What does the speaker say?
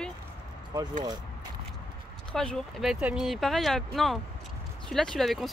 3 jours, ouais. 3 jours. Et bah t'as mis pareil à... Non, celui-là tu l'avais construit.